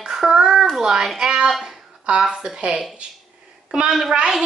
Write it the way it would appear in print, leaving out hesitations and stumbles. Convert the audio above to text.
Curved line out off the page. Come on the right